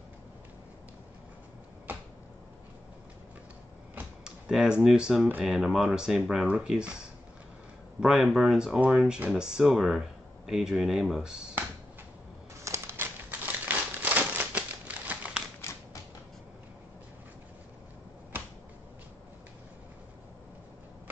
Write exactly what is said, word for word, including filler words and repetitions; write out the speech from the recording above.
Dazz Newsome and Amon-Ra Saint Brown rookies. Brian Burns orange and a silver Adrian Amos.